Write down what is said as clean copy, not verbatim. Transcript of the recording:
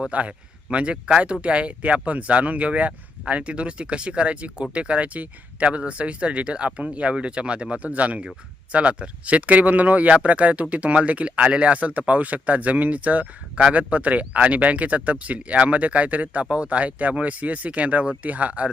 आहे. म्हणजे काय त्रुटी आहे ते आपण जाणून घेऊया आणि ती दुरुस्ती कशी करायची, कुठे करायची, त्याबद्दल सविस्तर डिटेल आपण या व्हिडिओच्या माध्यमातून जाणून घेऊ. चला तर शेतकरी बंधूंनो, या प्रकारे त्रुटी तुम्हाला देखील आलेल्या असेल तर पाहू शकता, जमिनीचं कागदपत्रे आणि बँकेचा तपशील यामध्ये काहीतरी तफावत आहे, त्यामुळे CSC केंद्रावरती हा अर्ज.